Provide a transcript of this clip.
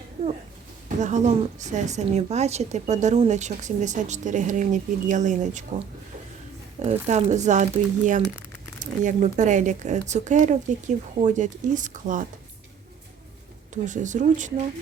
Ну, загалом все самі бачите. Подаруночок 74 гривні під ялиночку. Там ззаду є якби перелік цукерок, які входять, і склад. Дуже зручно.